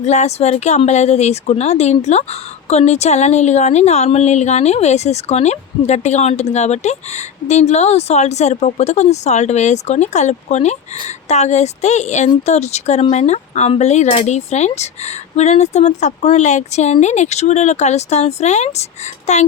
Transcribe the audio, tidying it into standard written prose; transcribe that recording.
Glass వరకు అంబలి అయితే తీసుకున్నా. దీంట్లో కొన్ని చల్ల నీళ్ళు కానీ నార్మల్ నీళ్ళు కానీ వేసేసుకొని, గట్టిగా ఉంటుంది కాబట్టి దీంట్లో సాల్ట్ సరిపోకపోతే కొంచెం సాల్ట్ వేసుకొని కలుపుకొని తాగేస్తే ఎంతో రుచికరమైన అంబలి ready friends. Video నచ్చితే మాత్రం తప్పకుండా లైక్ చేయండి. నెక్స్ట్ వీడియోలో కలుస్తాను ఫ్రెండ్స్. Thank.